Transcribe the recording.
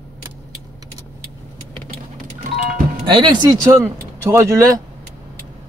LX 2000 적어줄래?